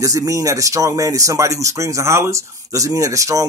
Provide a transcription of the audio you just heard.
Does it mean that a strong man is somebody who screams and hollers? Does it mean that a strong